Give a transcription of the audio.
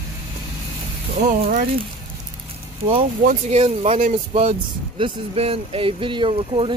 Alrighty. Well, once again, my name is Spudz. This has been a video recording.